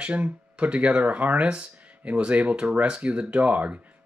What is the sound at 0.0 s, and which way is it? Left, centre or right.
Speech, right.